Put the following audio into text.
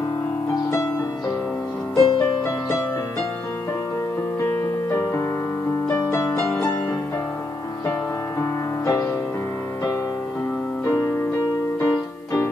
(no speech)